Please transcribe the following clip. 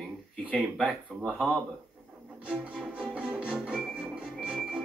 He came back from the harbor.